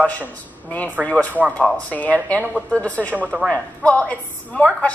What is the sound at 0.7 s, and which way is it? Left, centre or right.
A woman's voice, left.